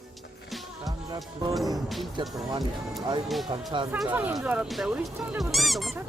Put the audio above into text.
반갑습니다. 진짜 동안이야. 아이고, 감사합니다. 삼성인 줄 알았대. 우리 시청자분들이 너무 착.